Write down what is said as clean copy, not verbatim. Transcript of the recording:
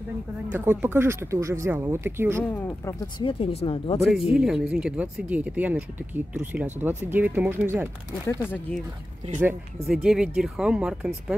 Так вот покажи, что ты уже взяла. Вот такие уже. Ну, правда, цвет, я не знаю, 29. Brazilian, извините, 29. Это я ношу такие труселя. За 29 то можно взять. Вот это за 9. За 9 дирхам Marks & Spencer.